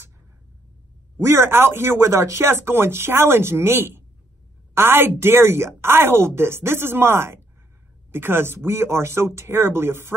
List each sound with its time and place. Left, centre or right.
1.2 s speech: right